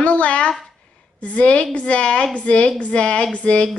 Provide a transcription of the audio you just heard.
On the left, zig, zag, zig, zag, zig,